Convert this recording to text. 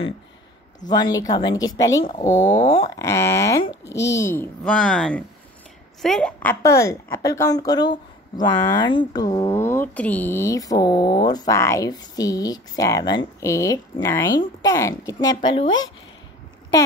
1 लिखा, 1 की spelling ONE, 1। फिर Apple, Apple count करो, 1 2 3 4 5 6 7 8 9 10। कितने एप्पल हुए? 10।